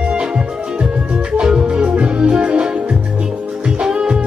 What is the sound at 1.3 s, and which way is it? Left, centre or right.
Music, centre.